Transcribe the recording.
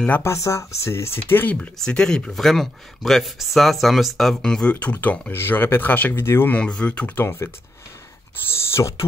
L'a pas ça, c'est terrible, vraiment. Bref, ça, c'est un must-have, on veut tout le temps. Je répéterai à chaque vidéo, mais on le veut tout le temps en fait. Sur tous